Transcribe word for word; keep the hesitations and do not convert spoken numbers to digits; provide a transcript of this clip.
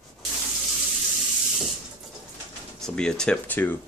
This will be a tip too.